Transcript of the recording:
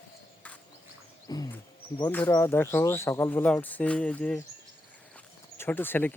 বন্ধুরা দেখো, সকালবেলা উঠছি, এই যে ছোট ছেলেকে।